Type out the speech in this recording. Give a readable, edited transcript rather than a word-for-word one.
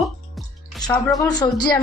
সব রকম সবজি আমি।